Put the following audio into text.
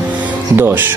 10।